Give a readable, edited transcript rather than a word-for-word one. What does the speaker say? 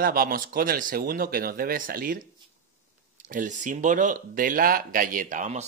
Vamos con el segundo, que nos debe salir el símbolo de la galleta. Vamos.